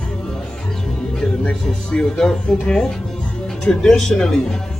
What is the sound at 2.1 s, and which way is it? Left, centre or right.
Speech, centre.